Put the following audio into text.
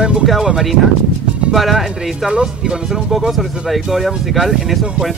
En busca de Aguamarina para entrevistarlos y conocer un poco sobre su trayectoria musical en esos 40